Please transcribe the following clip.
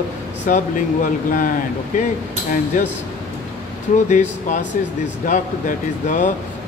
Sublingual gland. Okay, and just through this passes this duct, that is the